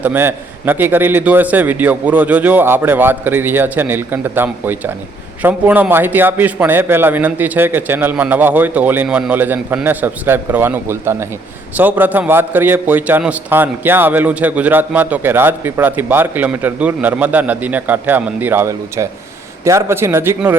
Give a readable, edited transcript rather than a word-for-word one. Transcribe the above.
તમે નક્કી કરી લીધું હશે. વિડીયો પૂરો જોજો. આપણે વાત કરી રહ્યા છે નીલકંઠ ધામ પોઈચાની. સંપૂર્ણ માહિતી આપીશ, પણ એ પહેલાં વિનંતી છે કે ચેનલમાં નવા હોય તો All in One Knowledge and ફનને subscribe કરવાનું ભૂલતા નહીં. સૌ પ્રથમ વાત કરીએ પોઈચાનું સ્થાન ક્યાં આવેલું છે ગુજરાતમાં, તો કે રાજપીપળાથી 12 કિલોમીટર દૂર નર્મદા નદીને કાંઠે આ મંદિર આવેલું છે. ત્યાર પછી નજીકનું